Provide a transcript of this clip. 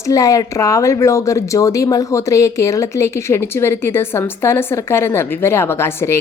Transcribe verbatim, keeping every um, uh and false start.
അറസ്റ്റിലായ travel blogger ജ്യോതി മൽഹോത്രയെ കേരളത്തിലേക്ക് ക്ഷണിച്ചു വരുത്തിയത് സംസ്ഥാന സർക്കാരെന്ന് വിവരാവകാശ രേഖ.